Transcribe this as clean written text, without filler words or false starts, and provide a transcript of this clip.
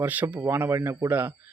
వర్షపు వాన పడినా కూడా.